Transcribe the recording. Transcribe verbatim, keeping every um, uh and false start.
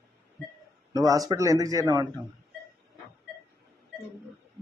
నువ్వు హాస్పిటల్ ఎందుకు చేరినావు అంటున్నావు?